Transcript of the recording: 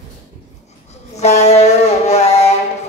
No.